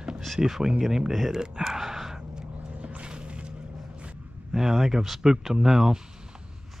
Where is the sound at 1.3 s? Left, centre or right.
Centre.